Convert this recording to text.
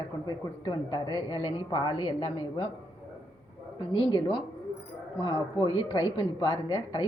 கொண்டு போய் கொடுத்துட்டு வந்துட்டார். இளநீ, பால் எல்லாமே. நீங்களும் போய் ட்ரை பண்ணி பாருங்கள். ட்ரை.